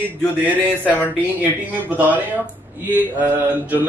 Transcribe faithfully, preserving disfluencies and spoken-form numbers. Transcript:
जो दे रहे हैं सेवनटीन एटीन में बता रहे हैं आप। ये जो।